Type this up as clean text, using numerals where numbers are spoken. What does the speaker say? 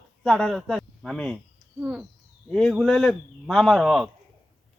চাটার মামি। হুম। এইগুলো হলে মামার হক।